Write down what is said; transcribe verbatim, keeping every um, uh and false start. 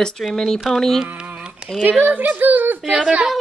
Mystery Mini Pony and the other